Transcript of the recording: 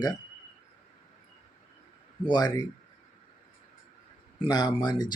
వారి నామాన్ని.